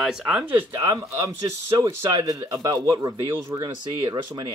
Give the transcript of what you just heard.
I'm just so excited about what reveals we're going to see at WrestleMania